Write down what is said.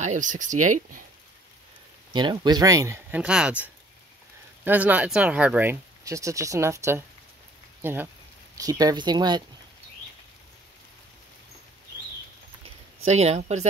High of 68, you know, with rain and clouds. No, it's not a hard rain. Just enough to, you know, keep everything wet. So, you know, what does